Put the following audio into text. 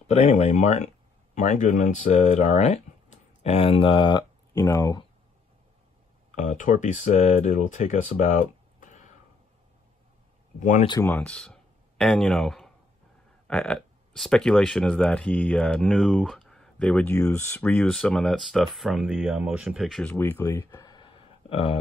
But anyway, Martin Goodman said, all right. And, you know, Torpey said it'll take us about 1 or 2 months. And, you know, speculation is that he knew they would reuse some of that stuff from the Motion Pictures Weekly.